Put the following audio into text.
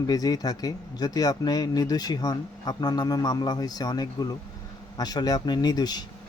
বেজেই থাকে। যদি আপনি নির্দোষী হন, আপনার নামে মামলা হয়েছে অনেকগুলো, আসলে আপনি নির্দোষী।